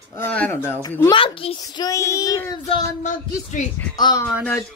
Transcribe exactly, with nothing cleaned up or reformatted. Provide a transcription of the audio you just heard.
Oh, I don't know. He lives Monkey Street. He lives on Monkey Street on a